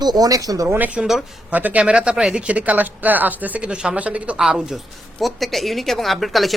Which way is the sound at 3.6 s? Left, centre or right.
Centre.